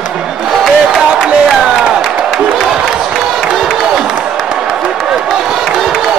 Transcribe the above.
Better player.